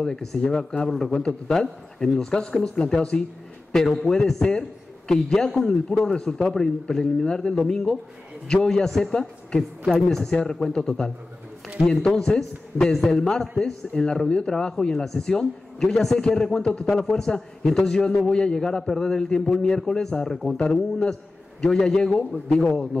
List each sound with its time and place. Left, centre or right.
0.0 s a man's voice: centre